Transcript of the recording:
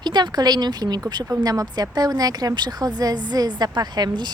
Witam w kolejnym filmiku. Przypominam, opcja pełny ekran. Przychodzę z zapachem. Dziś.